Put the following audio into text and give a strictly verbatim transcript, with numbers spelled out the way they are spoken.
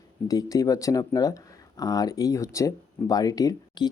দেখতেই পাচ্ছেন আপনারা। আর এই হচ্ছে বাড়িটির কি।